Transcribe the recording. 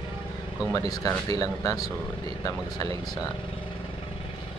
Kung madiskarte lang ta, so di ta magsalig sa.